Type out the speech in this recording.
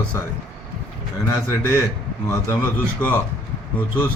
వస్తుంది. అవినాష్ రెడ్డి, నువ్వు అద్దంలో చూసుకో, నువ్వు.